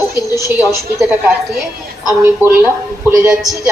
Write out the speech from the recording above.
কিন্তু সেই অসুবিধাটা কাটিয়ে আমি বলে যাচ্ছি যে।